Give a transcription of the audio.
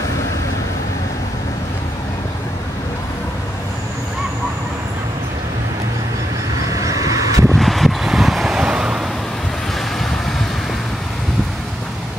(no speech)